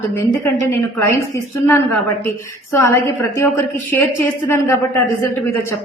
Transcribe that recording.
ఎందుకంటే నేను క్లయింట్స్ ఇస్తున్నాను కాబట్టి, సో అలాగే ప్రతి ఒక్కరికి షేర్ చేస్తున్నాను కాబట్టి ఆ రిజల్ట్ మీద.